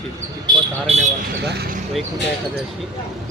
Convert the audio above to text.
26ನೇ ವರ್ಷದ ವೈಕುಂಠ ಏಕಾದಶಿ.